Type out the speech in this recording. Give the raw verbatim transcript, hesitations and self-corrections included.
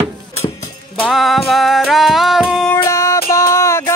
बावरा उड़ा बाग।